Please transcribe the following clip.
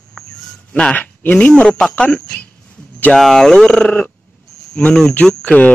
Nah, ini merupakan jalur menuju ke